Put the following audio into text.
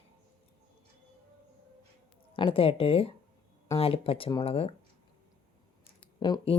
അടുത്തതായിട്ടൊരു 4 പച്ചമുളക്.